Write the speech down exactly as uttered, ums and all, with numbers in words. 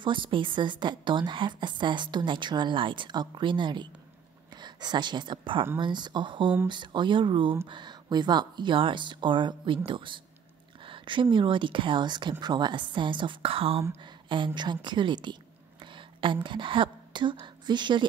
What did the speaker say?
For spaces that don't have access to natural light or greenery, such as apartments or homes or your room without yards or windows. Tree mural decals can provide a sense of calm and tranquility and can help to visually